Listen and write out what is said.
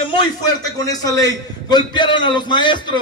Muy fuerte con esa ley. Golpearon a los maestros.